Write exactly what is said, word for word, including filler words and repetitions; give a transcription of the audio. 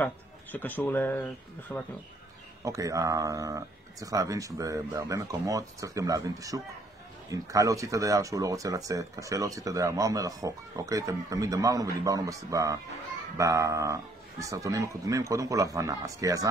שקשור לחברת ניהול. אוקיי, צריך להבין שבהרבה מקומות צריך גם להבין את השוק. אם קל להוציא את הדייר שהוא לא רוצה לצאת, קשה להוציא את הדייר, מה אומר החוק? אוקיי, תמיד אמרנו ודיברנו בסרטונים הקודמים, קודם כל הבנה. אז כיזם